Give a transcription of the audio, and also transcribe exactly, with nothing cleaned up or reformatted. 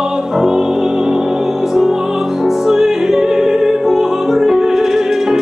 Rosa, si.